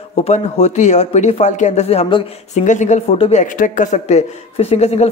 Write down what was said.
Open होती है और PDF file के अंदर से हम लोग single single photo भी एक्सट्रैक्ट कर सकते हैं। फिर सिंगल सिंगल।